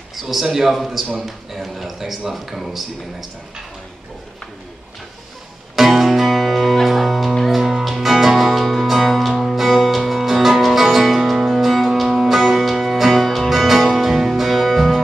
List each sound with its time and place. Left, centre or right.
0.1 s speech: centre
5.8 s music: centre